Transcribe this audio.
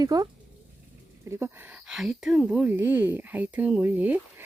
그리고 하이트 물리.